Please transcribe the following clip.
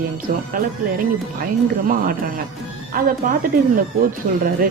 வில்லியம்ஸும் களத்தில் இறங்கி பயங்கரமாக ஆடுறாங்க. அதை பார்த்துட்டு இருந்த கோச் சொல்கிறாரு,